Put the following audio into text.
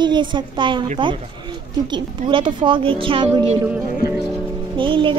ले सकता यहाँ पर क्योंकि पूरा तो फॉग है, क्या वीडियो लूँगा मैं, नहीं लेगा।